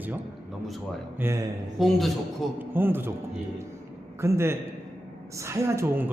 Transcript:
그죠? 너무 좋아요. 예. 호응도 좋고. 호응도 좋고. 예. 근데 사야 좋은.